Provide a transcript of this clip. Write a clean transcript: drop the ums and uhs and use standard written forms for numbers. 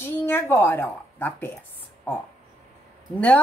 Agora, ó, da peça, ó. Não.